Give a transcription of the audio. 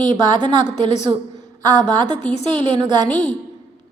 నీ బాధ నాకు తెలుసు. ఆ బాధ తీసేయలేను గాని.